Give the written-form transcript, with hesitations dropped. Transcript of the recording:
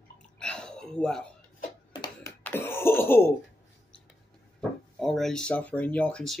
Wow. Oh, already suffering. Y'all can see.